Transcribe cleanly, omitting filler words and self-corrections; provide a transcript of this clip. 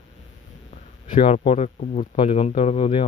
Hoshiarpur, Kapurthala, Jalandhar, Ludhiana.